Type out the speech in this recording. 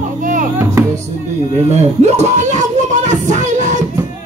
Yes, indeed. Amen. Look how long woman are silent.